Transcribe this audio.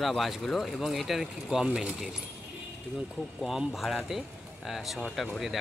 বাসগুলো এবং এটা নাকি গভর্নমেন্টের এবং খুব কম ভাড়াতে শহরটা ঘুরে।